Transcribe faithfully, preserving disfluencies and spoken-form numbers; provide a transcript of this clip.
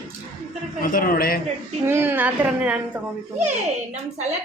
ಆ ಥರ ನೋಡಿ. ಹ್ಮ್, ಆ ಥರನೇ ನಾನು ತಗೋಬೇಕು. ನಮ್ ಸಲ.